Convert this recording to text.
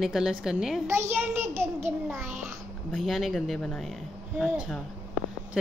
Colours करने हैं? भैया ने गंदे बनाया है। भैया ने गंदे बनाए हैं। अच्छा।